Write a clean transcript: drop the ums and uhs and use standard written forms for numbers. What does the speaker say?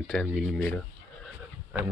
10 millimeter. I'm